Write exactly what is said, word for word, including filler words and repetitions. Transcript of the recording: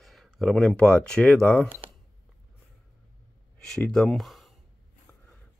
Rămânem pe A C, da? Și dăm